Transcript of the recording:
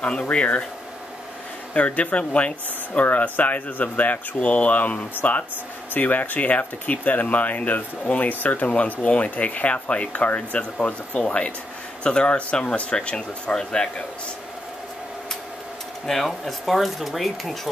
On the rear, there are different lengths or sizes of the actual slots, so you actually have to keep that in mind of only certain ones will only take half height cards as opposed to full height. So there are some restrictions as far as that goes. Now, as far as the RAID control